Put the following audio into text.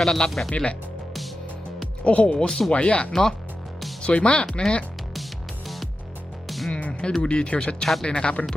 รัดๆแบบนี้แหละ โอ้โห สวยอ่ะเนาะ สวยมากนะฮะ ให้ดู detail ชัดๆเลยนะครับเ